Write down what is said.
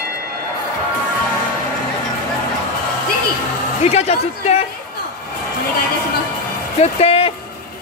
ぜひリカちゃん釣って。お願いいたします。釣って。